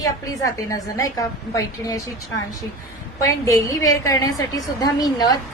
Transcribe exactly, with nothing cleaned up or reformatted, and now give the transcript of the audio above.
आपली जाते नजर नाही का, पैठणी अशी छानशी. पण डेली वेअर करण्यासाठी सुद्धा मी नथ.